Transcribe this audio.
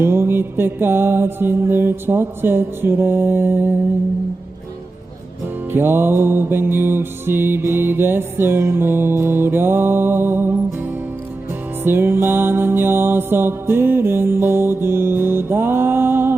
중2 때까지 늘 첫째 줄에 겨우 160이 됐을 무렵 쓸만한 녀석들은 모두 다.